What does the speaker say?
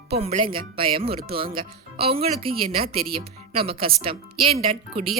பொம்பளைங்க பயமுறுத்துவாங்க. அவங்களுக்கு என்ன தெரியும் நம்ம கஷ்டம் என்றான் குடி.